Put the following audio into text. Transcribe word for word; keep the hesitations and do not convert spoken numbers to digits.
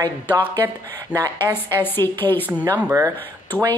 Docket na S S C case number